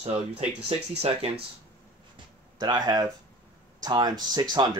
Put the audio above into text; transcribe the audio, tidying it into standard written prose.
So you take the 60 seconds that I have times 600.